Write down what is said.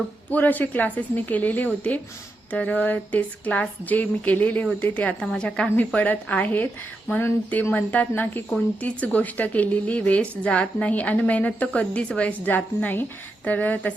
भरपूर असे क्लासेस मी केलेले होते. तर तेच क्लास जे मी केलेले होते ते आता माझ्या कामी पडत आहेत. म्हणून ते म्हणतात ना की कोणतीच गोष्ट केलेली वेस्ट जात नाही आणि मेहनत तर कधीच वेस्ट जात नाही. तर.